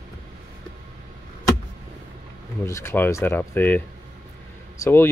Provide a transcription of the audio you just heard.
We'll just close that up there. So all